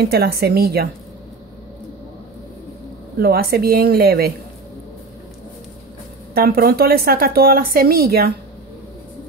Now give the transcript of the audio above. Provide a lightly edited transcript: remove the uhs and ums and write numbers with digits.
La semilla. Lo hace bien leve. Tan pronto le saca toda la semilla.